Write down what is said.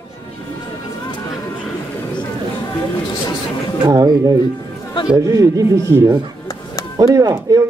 Ah oui, la juge est difficile. Hein. On y va. Et on